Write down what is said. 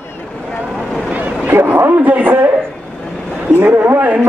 कि हम जैसे निरहुआ।